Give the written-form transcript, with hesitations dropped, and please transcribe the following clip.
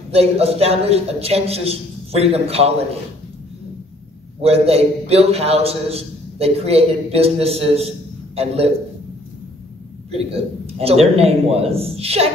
They established a Texas Freedom Colony where they built houses, they created businesses, and lived pretty good. And their name was?